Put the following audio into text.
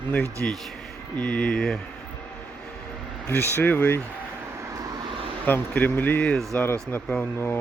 Дій. І Плішивий там в Кремлі зараз, напевно,